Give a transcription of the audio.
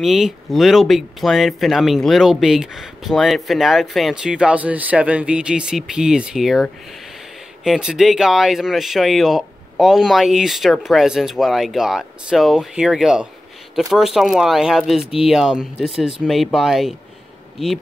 Me, Little Big Planet Fan, I mean Little Big Planet Fanatic Fan 2007 VGCP is here. And today, guys, I'm going to show you all my Easter presents, what I got. So, here we go. The first one I have is the, this is made by E.